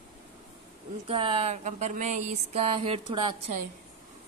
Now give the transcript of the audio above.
उनका कंपेयर में इसका हेड थोड़ा अच्छा है।